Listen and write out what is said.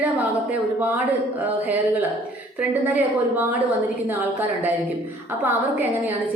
ഭാഗത്തെ ഒരുപാട് ഹെയറുകൾ ഫ്രണ്ട് നിരയൊക്കെ ഒരുപാട് വന്നിരിക്കുന്ന ആൾക്കാരുണ്ടായിരിക്കും. അപ്പോൾ അവർക്ക് എങ്ങനെയാണ്